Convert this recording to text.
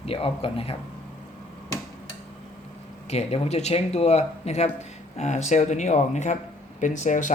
เดี๋ยว off ก่อนนะครับ โอเค เดี๋ยวผมจะ change ตัวนะครับเซลล์ตัวนี้ออกนะครับ เป็นเซลล์